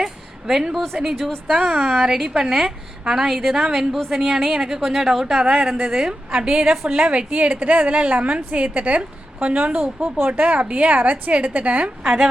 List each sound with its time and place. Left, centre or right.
0.0 s a sound: centre
1.5 s a woman's voice: centre
5.4 s a woman's voice: right